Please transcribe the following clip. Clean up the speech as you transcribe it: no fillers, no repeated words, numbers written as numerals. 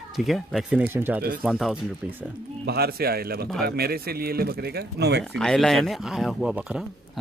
ठीक है, vaccination charges 1000 rupees है। बाहर से आएला बकरा, मेरे से लिए ले बकरे का नो वैक्सीनेशन। आयला यानी आया हुआ बकरा।